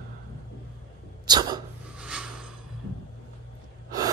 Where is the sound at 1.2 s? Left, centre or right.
Centre.